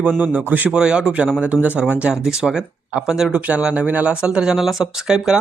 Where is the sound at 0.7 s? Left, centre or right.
Centre.